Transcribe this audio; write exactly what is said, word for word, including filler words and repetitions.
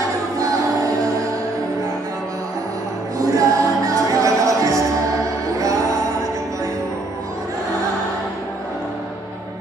Uranyumva. Turirimba n'abakristo. Uranyumva yo.